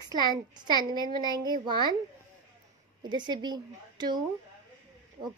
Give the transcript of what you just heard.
Standing line बनाएंगे 1, इधर से भी 2।